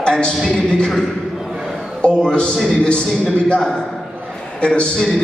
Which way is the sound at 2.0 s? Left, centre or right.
Left.